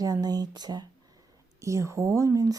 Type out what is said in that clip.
Гряниця, і гомін.